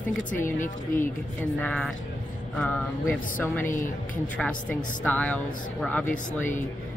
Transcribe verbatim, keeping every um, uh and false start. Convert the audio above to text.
I think it's a unique league in that um, we have so many contrasting styles. We're obviously